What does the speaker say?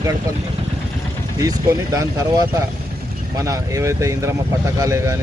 గడపల్ని తీసుకొని దాని తర్వాత మన ఏవైతే ఇందిరమ్మ పథకాలే కానీ.